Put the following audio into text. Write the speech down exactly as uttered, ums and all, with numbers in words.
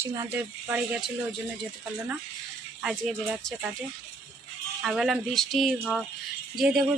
সীমান্তের বাড়ি গেছিলো, ওই জন্য যেতে পারলো না, আজকে বেরাচ্ছে কাজে। আর বললাম বৃষ্টি হ যে দেখবো।